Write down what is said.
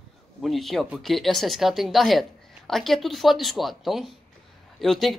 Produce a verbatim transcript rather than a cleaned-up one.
Bonitinho, ó, porque essa escada tem que dar reta. Aqui é tudo fora de esquadro, então eu tenho que